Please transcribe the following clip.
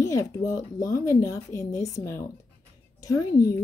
Ye have dwelt long enough in this mount. Turn you.